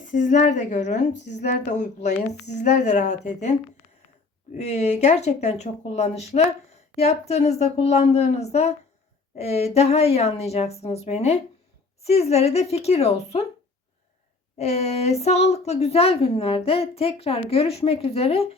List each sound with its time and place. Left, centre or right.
0.1 s a woman's voice: left
4.5 s a woman's voice: left
14.6 s a woman's voice: left